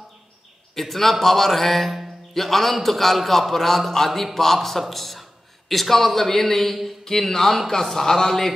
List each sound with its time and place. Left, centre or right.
0.7 s a man's voice: centre